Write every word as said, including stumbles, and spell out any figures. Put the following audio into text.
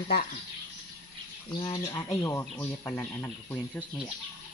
Ta. Ingani ay oh, uya pala ang nagkukuyan sus maya.